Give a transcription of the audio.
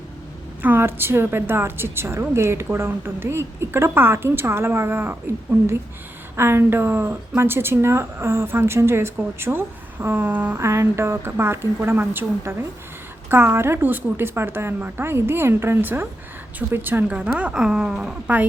Arch, పెద్ద arch ఇచ్చారు, gate కూడా ఉంటుంది. ఇక్కడ పార్కింగ్ చాలా బాగా ఉంది. అండ్ మంచి చిన్న ఫంక్షన్ చేసుకోవచ్చు. అండ్ పార్కింగ్ కూడా మంచిగా ఉంటుంది. కార్, 2 స్కూటీస్ పడతాయి అన్నమాట. ఇది ఎంట్రన్స్ చూపించాను కదా. పై.